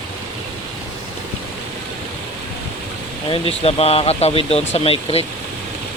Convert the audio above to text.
Ayun, hindi sila makakatawid doon sa may creek.